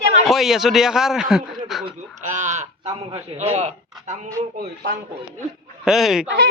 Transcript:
কৈ আছো দিয়া খাৰ। তামোল খাইছে, তামোলৰ কৈ পাণ কৈ। এই।